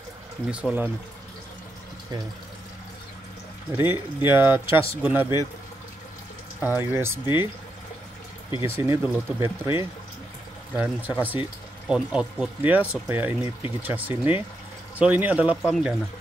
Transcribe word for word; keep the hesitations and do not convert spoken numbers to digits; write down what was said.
Ini solar nih. Oke. Jadi dia cas guna bet, uh, U S B. Pergi sini dulu tuh baterai, dan saya kasih on output dia supaya ini pergi cas sini. So ini adalah pump dia nah.